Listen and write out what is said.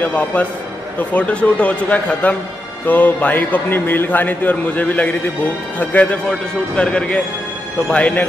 वापस। तो फ़ोटोशूट हो चुका है ख़त्म। तो भाई को अपनी मील खानी थी और मुझे भी लग रही थी भूख, थक गए थे फ़ोटोशूट कर करके। तो भाई ने